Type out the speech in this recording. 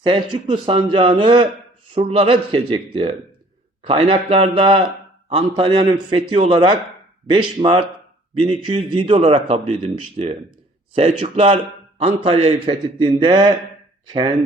Selçuklu sancağını surlara dikecekti. Kaynaklarda Antalya'nın fethi olarak 5 Mart 1207 olarak kabul edilmişti. Selçuklar Antalya'yı fethettiğinde kendi